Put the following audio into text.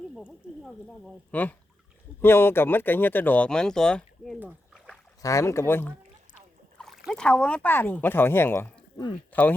เหี่ยวกับมันก็เหี่ยวแต่ดอกมันตัว แม่นบ่ สายมันก็บ่ มันเฒ่าบ่แม่ป้านี่ มันเฒ่าแห้งบ่ อืม เฒ่า